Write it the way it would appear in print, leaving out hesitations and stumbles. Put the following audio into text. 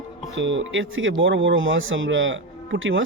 তো এর থেকে বড় বড় মাছ আমরা পুঁটি মাছ।